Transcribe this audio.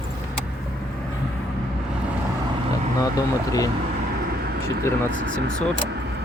Так, на одометрі 14700.